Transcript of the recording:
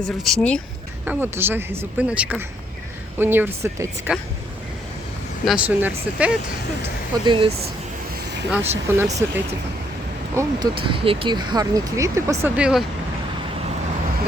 Зручні. А от вже і зупиночка університетська. Наш університет, тут один із наших університетів. О, тут які гарні квіти посадили.